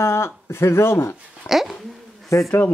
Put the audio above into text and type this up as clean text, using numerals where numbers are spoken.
瀬戸門。え？瀬戸門。